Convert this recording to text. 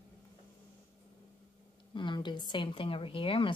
And I'm gonna do the same thing over here. I'm gonna